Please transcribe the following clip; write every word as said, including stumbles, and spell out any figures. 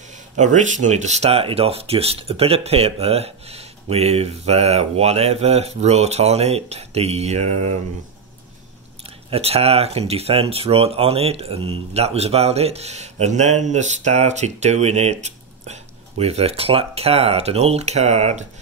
Originally they started off just a bit of paper with uh, whatever wrote on it, the um, attack and defense wrote on it, and that was about it. And then they started doing it with a card, an old card.